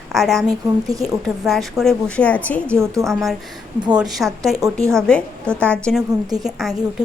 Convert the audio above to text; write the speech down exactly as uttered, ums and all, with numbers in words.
আর আমি ঘুম থেকে উঠে ব্রাশ করে বসে আছি, যেহেতু আমার ভোর সাতটায় ওটি হবে, তো তার জন্য ঘুম থেকে আগে উঠে।